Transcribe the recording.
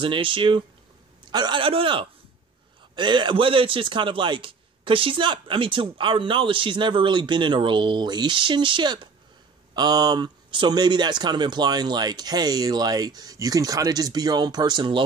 An issue. I don't know. Whether it's just kind of like, because she's not, I mean, to our knowledge, she's never really been in a relationship. So maybe that's kind of implying like, hey, like, you can kind of just be your own person,